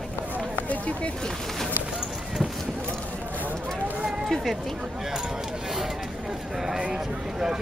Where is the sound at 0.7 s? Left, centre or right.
Left.